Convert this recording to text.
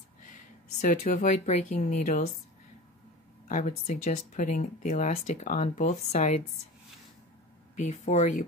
So to avoid breaking needles, I would suggest putting the elastic on both sides before you